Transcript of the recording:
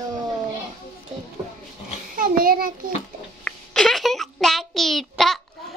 Hindi nakita. Nakita.